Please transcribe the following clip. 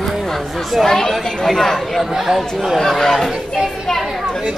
Or is this agriculture or?